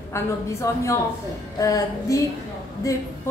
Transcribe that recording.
Hanno bisogno di